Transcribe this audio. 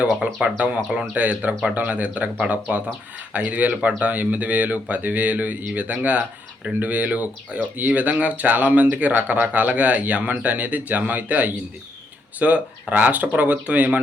ఒకరికి పడ్డం, ఒకరు ఉంటే ఇద్దరికి పడ్డం, లేదా ఇద్దరికి పడకపోతాం. 5,000 పడ్డం, 8,000, 10,000, ఈ విధంగా 2,000, ఈ విధంగా చాలామందికి రకరకాలుగా ఈ అమౌంట్ అనేది జమ అయితే అయ్యింది. సో రాష్ట్ర ప్రభుత్వం.